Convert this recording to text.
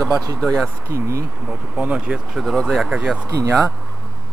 Zobaczyć do jaskini, bo tu ponoć jest przy drodze jakaś jaskinia.